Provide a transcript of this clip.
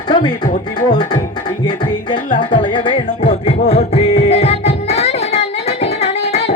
சாமி போற்றி போற்றி, இங்கே தீங்கெல்லாம் தொலைய வேணும் போற்றி போற்றி. தன்னானே.